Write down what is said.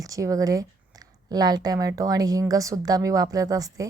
मिरची वगैरे, लाल टमॅटो आणि हिंगसुद्धा मी वापरत असते.